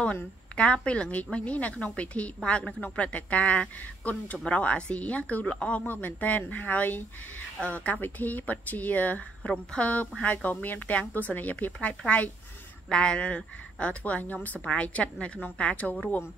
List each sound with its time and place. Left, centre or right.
0.6 s a woman's voice: centre